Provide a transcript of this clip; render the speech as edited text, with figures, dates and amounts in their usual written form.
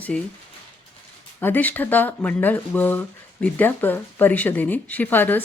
अधिष्ठाता मंडळ व विद्या परिषदेने शिफारस.